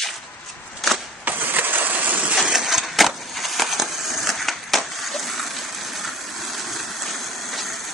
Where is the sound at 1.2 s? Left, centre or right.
Right.